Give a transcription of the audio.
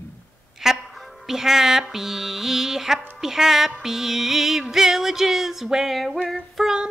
Happy, happy, happy, happy villages where we're from.